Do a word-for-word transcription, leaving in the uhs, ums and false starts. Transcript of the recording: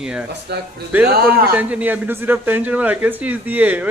है, बिल्कुल भी टेंशन नहीं है। मैनू सिर्फ टेंशन वाला किस चीज़ दी है?